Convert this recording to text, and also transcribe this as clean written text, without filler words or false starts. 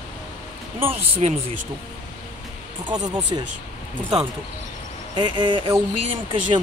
Nós recebemos isto por causa de vocês. Portanto, é o mínimo que a gente.